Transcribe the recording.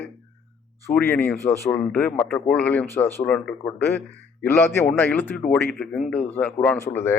சூரியனையும் சுழன்று மற்ற கோள்களையும் சுழன்று கொண்டு எல்லாத்தையும் ஒன்றா இழுத்துக்கிட்டு ஓடிக்கிட்டு இருக்குன்னு குர்ஆன் சொல்லுது.